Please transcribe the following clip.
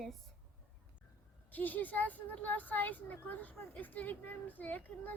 Kişisel sınırlar sayesinde konuşmak istediklerimizi yakınlaştırabiliriz.